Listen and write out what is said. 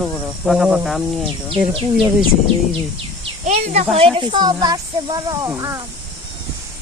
বড় পাকা পাকা আম নিয়ে এলো। এর পুইরা রয়েছে এই রে। এই দেখো, এটা সব আসছে বড় আম।